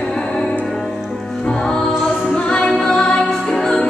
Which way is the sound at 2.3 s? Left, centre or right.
Centre.